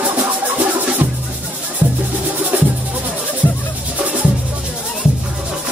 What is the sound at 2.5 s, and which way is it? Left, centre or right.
Music, right.